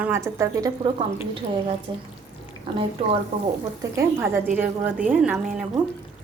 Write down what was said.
মাছের তরকারিটা পুরো কমপ্লিট হয়ে গেছে। আমি একটু অল্প ওপর থেকে ভাজা জিরের গুঁড়ো দিয়ে নামিয়ে নেব।